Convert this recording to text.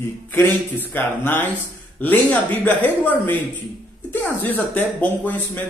crentes carnais leem a Bíblia regularmente e têm às vezes até bom conhecimento.